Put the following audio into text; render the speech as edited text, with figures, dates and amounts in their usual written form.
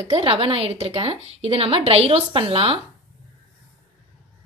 ரவை நான் எடுத்திருக்கேன். இதை நம்ம ட்ரை ரோஸ்ட் பண்ணலாம்.